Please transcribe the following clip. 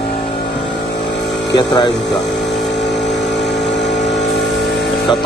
Aqui atrás, aqui, ó. Vai ficar.